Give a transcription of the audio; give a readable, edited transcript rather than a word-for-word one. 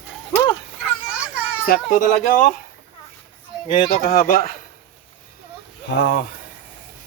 Ah! Sakto talaga oh. Ganito kahaba. Wow.